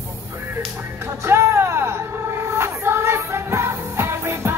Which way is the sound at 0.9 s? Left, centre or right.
Right.